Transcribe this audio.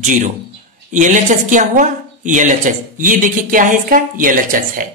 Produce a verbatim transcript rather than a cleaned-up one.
Zero. L H S क्या हुआ, L H S, ये देखिए क्या है इसका, L H S है।